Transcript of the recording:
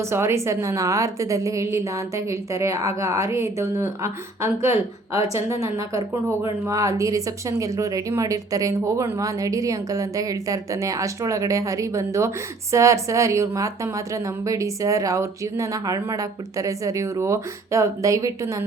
Sorry sir, ನಾನು ಆ ಅರ್ಥದಲ್ಲಿ ಹೇಳಲಿಲ್ಲ ಅಂತ ಹೇಳ್ತಾರೆ. ಆಗ ಆರ್ಯ ಇದ್ದವನು, ಅಂಕಲ್, ಚಂದನನ್ನ ಕರ್ಕೊಂಡು ಹೋಗೋಣವಾ, ಅಲ್ಲಿ ರಿಸೆಪ್ಷನ್ಗೆ ಎಲ್ಲರೂ ರೆಡಿ ಮಾಡಿರ್ತಾರೆ, ಹೋಗೋಣವಾ, ನಡೀರಿ ಅಂಕಲ್ ಅಂತ ಹೇಳ್ತಾ ಇರ್ತಾನೆ. ಅಷ್ಟರೊಳಗಡೆ ಹರಿ ಬಂದು, ಸರ್ ಸರ್, ಇವ್ರ ಮಾತನ್ನ ಮಾತ್ರ ನಂಬೇಡಿ ಸರ್, ಅವ್ರ ಜೀವನನ ಹಾಳು ಮಾಡಾಕ್ಬಿಡ್ತಾರೆ ಸರ್ ಇವರು, ದಯವಿಟ್ಟು ನನ್ನ.